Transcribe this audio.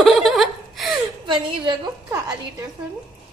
पनीर रखो खाली टिफिन।